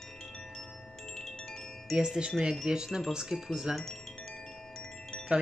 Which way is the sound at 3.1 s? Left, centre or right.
Centre.